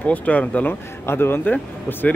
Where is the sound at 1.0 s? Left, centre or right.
Left.